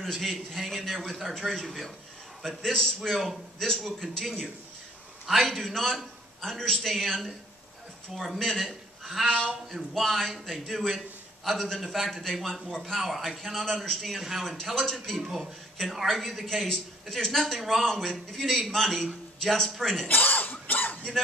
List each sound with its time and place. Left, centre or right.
0.0 s a man's voice: centre
2.4 s a man's voice: centre
3.5 s a man's voice: centre
3.8 s a man's voice: centre
5.4 s a man's voice: centre
9.3 s a man's voice: left
9.9 s a man's voice: centre
20.1 s throat clearing: left
20.6 s a sound: left